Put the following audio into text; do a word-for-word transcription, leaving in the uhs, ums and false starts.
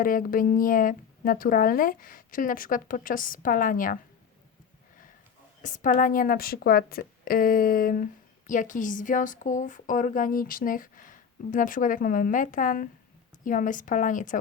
Jakby nienaturalny, czyli na przykład podczas spalania. Spalania na przykład yy, jakichś związków organicznych, na przykład jak mamy metan i mamy spalanie.